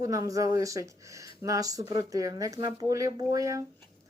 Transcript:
Нам залишить наш супротивник на полі боя.